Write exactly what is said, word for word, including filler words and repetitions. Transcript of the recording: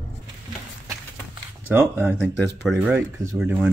So I think that's pretty right, because we're doing